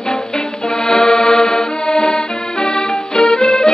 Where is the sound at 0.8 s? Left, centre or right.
Left.